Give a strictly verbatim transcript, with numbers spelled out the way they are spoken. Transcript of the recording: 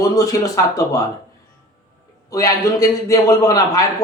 বন্ধু ছিল স্বার্থপর। ওই একজনকে দিয়ে বলবো না, ভাইয়ের।